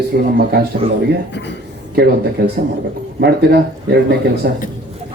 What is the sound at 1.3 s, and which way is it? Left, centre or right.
Speech, left.